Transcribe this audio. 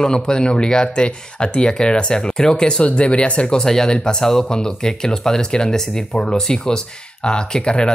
No pueden obligarte a ti a querer hacerlo. Creo que eso debería ser cosa ya del pasado, cuando que los padres quieran decidir por los hijos a qué carrera.